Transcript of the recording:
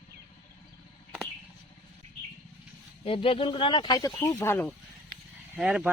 এই বেগুনগুলো না খাইতে খুব ভালো। হ্যাঁ।